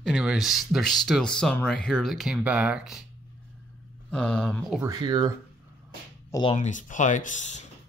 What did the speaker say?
Anyways, there's still some right here that came back over here along these pipes.